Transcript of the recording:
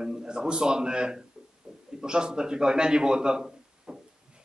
Ez a 20, itt most azt mutatjuk be, hogy mennyi volt a